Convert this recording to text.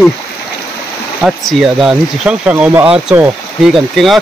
A chiah dan hi chi hrang hrang a awm a, ar chaw hi kan keng a.